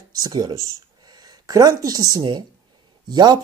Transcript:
sıkıyoruz. Krank dişlisini yağ